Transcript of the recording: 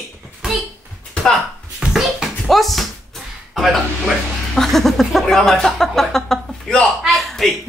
2、 3、 4。おし。甘えた。ごめん。俺が甘えた。ごめん。いくぞ。はい。はい。